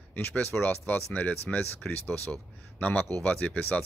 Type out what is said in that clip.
ինչպես որ Աստված ներեց մեզ Քրիստոսով։ Նամակ ուղղված Եփեսացիներին։